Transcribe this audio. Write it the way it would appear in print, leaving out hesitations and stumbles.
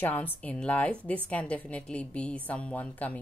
Chance in life. This can definitely be someone coming.